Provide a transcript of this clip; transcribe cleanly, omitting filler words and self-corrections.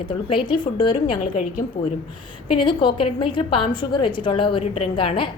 പ്ലേറ്റിൽ ഫുഡ് വരും, ഞങ്ങൾ കഴിക്കും, പോരും. പിന്നെ ഇത് കോക്കനട്ട് മിൽക്കിൽ പാം ഷുഗർ വെച്ചിട്ടുള്ള ഒരു ഡ്രിങ്കാണ്.